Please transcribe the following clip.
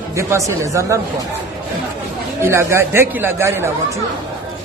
Dépasser les gendarmes, quoi. Dès qu'il a garé la voiture,